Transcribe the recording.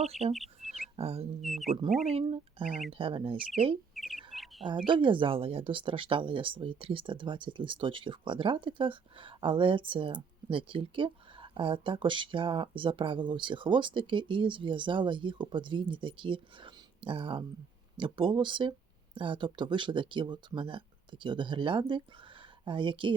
Good morning and have a nice day. Дов'язала я, достраждала я свої 320 листочків в квадратиках, але це не тільки. Також я заправила усі хвостики і зв'язала їх у подвійні такі полоси, тобто вийшли такі от в мене такі от гірлянди, які